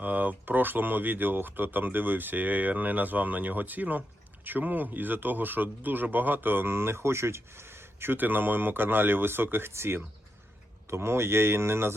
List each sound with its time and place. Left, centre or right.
0.0 s a man's voice: right